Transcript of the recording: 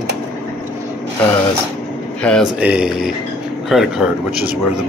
Has a credit card, which is where the